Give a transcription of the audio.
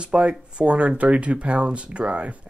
Bike, 432 pounds dry.